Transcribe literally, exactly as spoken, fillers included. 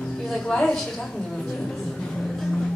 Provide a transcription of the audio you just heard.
You're like, why is she talking about me?